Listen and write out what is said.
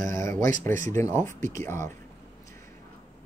Vice President of PKR.